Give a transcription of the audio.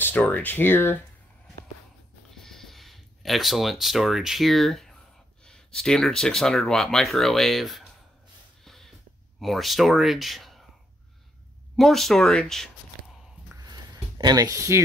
Storage here. Excellent storage here. Standard 600 watt microwave. More storage. More storage. And a huge